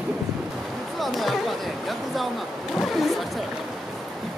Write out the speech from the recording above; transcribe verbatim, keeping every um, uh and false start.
実はね、やっぱね、逆竿なの。刺したらダメ。